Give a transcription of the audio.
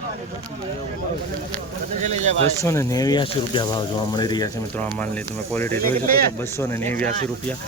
289 રૂપિયા ભાવ જોવા મળી રહ્યા છે મિત્રો. આ માલની તમે ક્વોલિટી જોઈ શકો છો, 289 રૂપિયા.